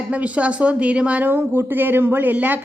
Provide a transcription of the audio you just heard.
ആത്മവിശ്വാസവും തീരുമാനവും കൂട്ടുചേരുമ്പോൾ എല്ലാ